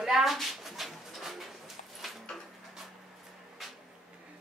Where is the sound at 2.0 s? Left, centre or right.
Centre.